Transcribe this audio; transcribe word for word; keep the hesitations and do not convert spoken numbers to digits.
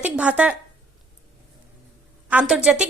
ভাতা আন্তর্জাতিক।